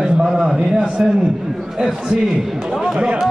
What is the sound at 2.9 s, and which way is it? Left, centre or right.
Speech, right.